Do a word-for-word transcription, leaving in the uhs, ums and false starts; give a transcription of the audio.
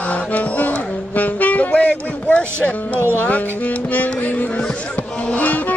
The way we worship Moloch.